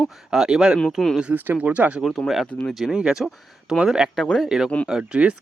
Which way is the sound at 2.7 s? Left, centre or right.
Centre.